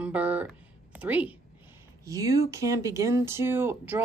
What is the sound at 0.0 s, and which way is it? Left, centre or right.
A woman's voice, centre.